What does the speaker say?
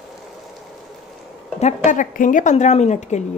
ढककर रखेंगे 15 मिनट के लिए।